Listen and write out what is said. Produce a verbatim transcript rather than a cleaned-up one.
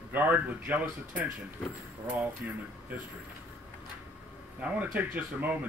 Guard with jealous attention for all human history. Now I want to take just a moment.